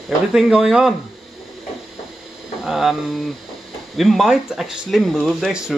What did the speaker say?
Everything going on. We might actually move the extruder.